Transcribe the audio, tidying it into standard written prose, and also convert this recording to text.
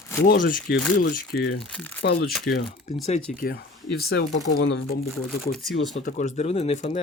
Ложечки, вилочки, палочки, пінцетики. І все упаковано в бамбукову таку цілісно також з деревини, не фанера.